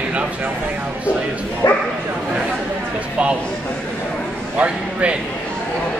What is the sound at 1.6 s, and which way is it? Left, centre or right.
Speech, left.